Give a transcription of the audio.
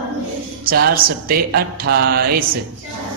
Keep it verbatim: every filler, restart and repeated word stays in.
चार सत्ते अट्ठाईस।